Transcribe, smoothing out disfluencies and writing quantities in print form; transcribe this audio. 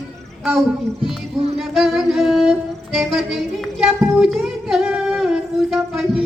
गाऊ किती गुणगान देवदेवींच्या पूजेत तुझा.